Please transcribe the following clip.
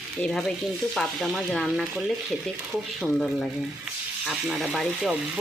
এভাবে কিন্তু পাবদা মাছ রান্না করলে খেতে খুব সুন্দর লাগে। আপনারা বাড়িতে।